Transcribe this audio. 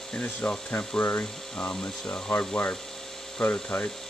And this is all temporary. It's a hardwired prototype.